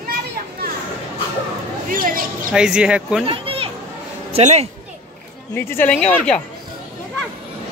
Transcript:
Guys ये है कुंड। चलें नीचे चलेंगे और क्या।